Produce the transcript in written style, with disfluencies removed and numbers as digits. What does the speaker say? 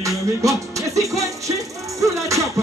Here we go. You see country full of chopper.